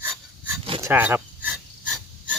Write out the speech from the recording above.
ชาครับ